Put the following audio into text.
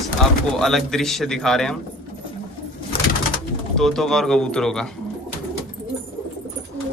आपको अलग दृश्य दिखा रहे हैं हम तोतों का और कबूतरों का।